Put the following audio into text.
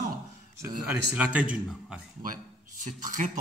Allez, c'est la taille d'une main. Allez. Ouais, c'est très.